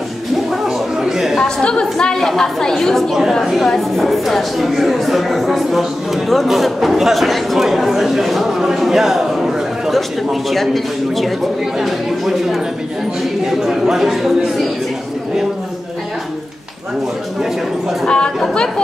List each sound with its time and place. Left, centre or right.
0.5 s chatter: centre
1.3 s a woman's voice: centre
18.0 s speech: centre